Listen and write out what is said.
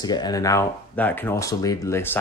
To get in and out. That can also lead to the